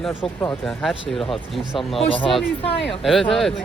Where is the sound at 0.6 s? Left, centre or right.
Centre.